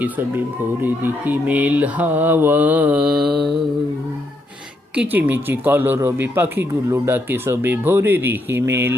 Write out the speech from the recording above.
সবে ভোরের হিমেল হাওয়া। কিচিমিচি কলরবে পাখিগুলো ডাকে সবে ভোরের হিমেল।